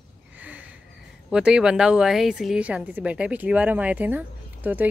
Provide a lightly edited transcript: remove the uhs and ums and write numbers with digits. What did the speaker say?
वो तो ये बंधा हुआ है इसीलिए शांति से बैठा है। पिछली बार हम आए थे ना तो।